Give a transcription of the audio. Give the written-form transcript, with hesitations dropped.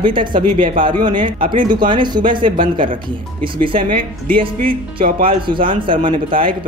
अभी तक सभी व्यापारियों ने अपनी दुकानें सुबह से बंद कर रखी हैं। इस विषय में डीएसपी चौपाल सुशांत शर्मा ने बताया कि।